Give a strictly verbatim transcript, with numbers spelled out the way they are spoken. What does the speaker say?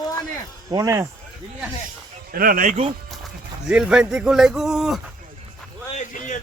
કોને? એટલે લાગ્યું? જીલભાઈ તીખું લાગ્યું.